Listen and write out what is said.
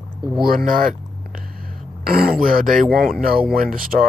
Will not, well, they won't know when to start.